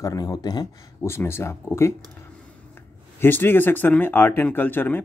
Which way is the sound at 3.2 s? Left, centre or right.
Left.